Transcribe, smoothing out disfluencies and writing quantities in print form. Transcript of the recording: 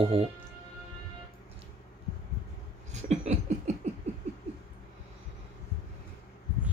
ႁူ။